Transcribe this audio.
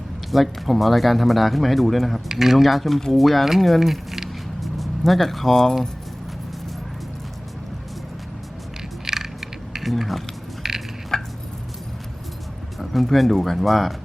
แล้วผมเอารายการธรรมดาขึ้นมาให้ดูด้วยนะครับ มีลงยาชมพูยาน้ำเงิน หน้ากากทอง นี่นะครับ เพื่อนๆดูกันว่า